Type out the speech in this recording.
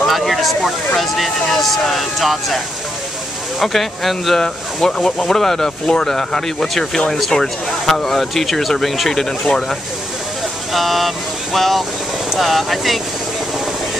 I'm out here to support the president and his Jobs Act. Okay, and what about Florida? What's your feelings towards how teachers are being treated in Florida? I think